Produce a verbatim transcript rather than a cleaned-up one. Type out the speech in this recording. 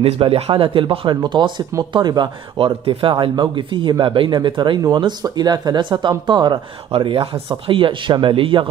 بالنسبة لحالة البحر المتوسط مضطربة، وارتفاع الموج فيه ما بين مترين ونصف إلى ثلاثة أمتار، والرياح السطحية شمالية.